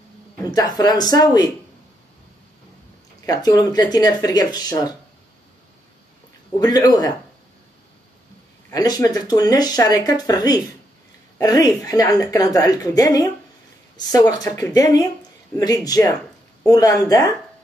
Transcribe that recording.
نتاع فرنساوي كيعطيو لهم 30,000 ريال في الشهر وبلعوها. علاش ما درتولناش شركات في الريف؟ الريف حنا كنهضر على الكبداني، السواق تاع الكبداني مريد جا هولندا.